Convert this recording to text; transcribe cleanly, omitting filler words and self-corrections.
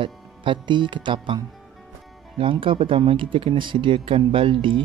Pati ketapang. Langkah pertama, kita kena sediakan baldi.